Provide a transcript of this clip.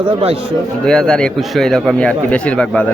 2200। 2000, 2100 এরকমই আর কি বেশিরভাগ বাজার।